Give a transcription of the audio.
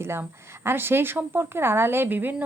আর সেই সম্পর্কের আড়ালে বিভিন্ন।